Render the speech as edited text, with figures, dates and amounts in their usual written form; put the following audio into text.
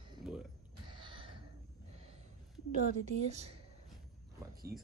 What? You know what it is. My keys.